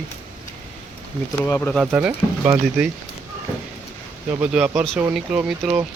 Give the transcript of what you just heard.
મિત્રો, આપણે રાધાને બાંધી દઈ. જો બધું આ પરસેવો નીકળો મિત્રો.